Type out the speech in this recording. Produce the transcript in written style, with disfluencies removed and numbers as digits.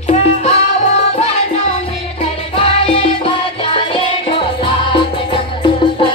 आओ बहनों मिलकर गाए बजाए ढोलक डमरू।